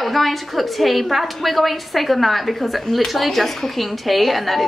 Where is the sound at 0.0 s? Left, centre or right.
Centre.